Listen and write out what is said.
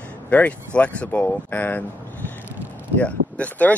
Very flexible, and yeah. The third